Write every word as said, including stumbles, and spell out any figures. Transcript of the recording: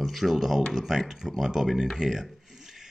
I've drilled a hole at the back to put my bobbin in here.